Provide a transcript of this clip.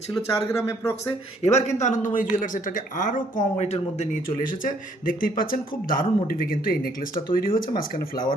ছিল 4 গ্রাম অ্যাপ্রক্সে। এবার কিন্তু আনন্দময়ী জুয়েলার্স এটাকে আরও কম ওয়েটের মধ্যে নিয়ে চলে এসেছে। দেখতেই পাচ্ছেন খুব দারুণ মোটিভে কিন্তু এই নেকলেসটা তৈরি হয়েছে, মাঝখানে ফ্লাওয়ার।